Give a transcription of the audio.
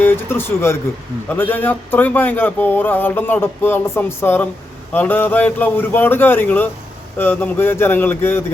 പ്രത്യേകിച്ച് തൃശ്ശൂർക്കാർക്ക്. കാരണം വെച്ച് കഴിഞ്ഞാൽ അത്രയും ഭയങ്കര, ഇപ്പോൾ ഓരോ ആളുടെ നടപ്പ്, ആളുടെ സംസാരം, ആളുടേതായിട്ടുള്ള ഒരുപാട് കാര്യങ്ങൾ നമുക്ക് ജനങ്ങൾക്ക് എത്തിക്കാൻ.